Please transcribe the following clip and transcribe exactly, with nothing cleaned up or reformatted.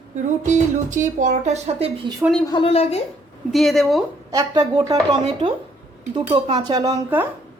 রুটি, লুচি, পরোটার সাথে ভীষণই ভালো লাগে। দিয়ে দেব একটা গোটা টমেটো, দুটো কাঁচা লঙ্কা।